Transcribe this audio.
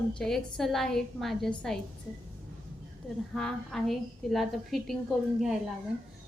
Excel आहे माझ्या साईजचं. तर हा आहे, तिला आता फिटिंग करून घ्यायला लागेल.